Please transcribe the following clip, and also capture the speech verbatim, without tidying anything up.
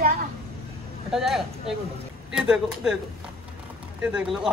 हटा जाएगा एक मिनट। ये देखो देखो ये देख लो।